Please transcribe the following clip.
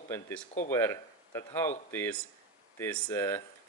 Open this cover that how this.